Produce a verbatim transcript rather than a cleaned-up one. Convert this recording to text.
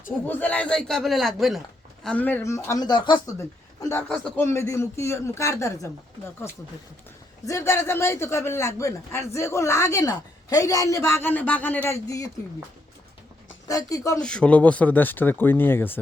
উপজেলায় যাই কয় বলে লাগবে না, আমি আমি দরখাস্ত দেন, আমি দরখাস্ত কমে দিই, কি কার দ্বারা যাবো দরখাস্ত দিতে? যে দ্বারা যাবো এই তো কয় বলে লাগবে না, আর যে গো লাগে না সেই আইনে বাগানে বাগানে রাজ দিয়ে তুইবি, তা কি কম। ষোলো বছর দেশটারে কই নিয়ে গেছে?